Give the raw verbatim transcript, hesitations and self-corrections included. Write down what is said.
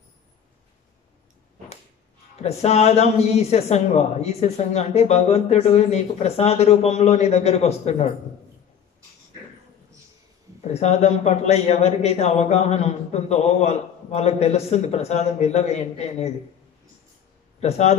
ప్రసాదం ఈశ సంగ. ఈశ సంగ అంటే భగవంతుడు నీకు ప్రసాద రూపంలో నీ దగ్గరకు వస్తున్నాడు. ప్రసాదం పట్ల ఎవరికైతే అవగాహన ఉంటుందో వాళ్ళ వాళ్ళకి తెలుస్తుంది ప్రసాదం విలువ ఏంటి అనేది. ప్రసాదం.